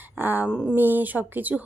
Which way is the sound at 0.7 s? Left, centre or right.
Right.